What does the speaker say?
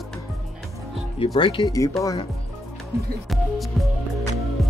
You break it, you buy it.